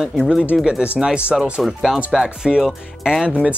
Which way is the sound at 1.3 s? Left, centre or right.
Centre.